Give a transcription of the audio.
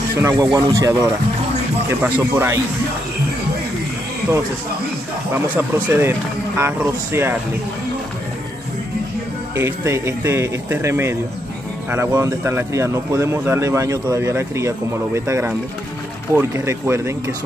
Es una guagua anunciadora que pasó por ahí. Entonces, vamos a proceder a rociarle este remedio al agua donde está la cría. No podemos darle baño todavía a la cría como a la beta grande, porque recuerden que son